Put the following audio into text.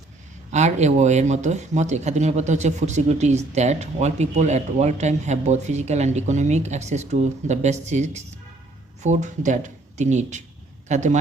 RAO এর মতে খাদ্য নিরাপত্তা হচ্ছে food security is that all people at all time have both physical and economic access to the basics food that they need. খাদ্য।